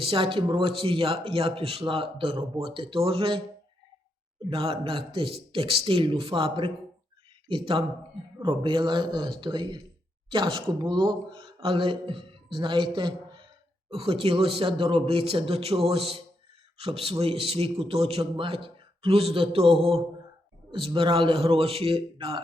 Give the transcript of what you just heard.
50-му році я пішла до роботи теж на текстильну фабрику і там робила. Той. Тяжко було, але, знаєте, хотілося доробитися до чогось, щоб свій куточок мати. Плюс до того збирали гроші на